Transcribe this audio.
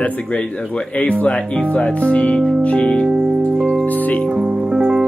That's a great, A flat, E flat, C, G, C.